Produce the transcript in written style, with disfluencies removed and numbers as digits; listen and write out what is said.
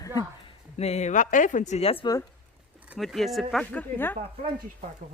Nee, wacht even, Jasper. Moet eerst pakken, Ik moet even ja? een paar plantjes pakken.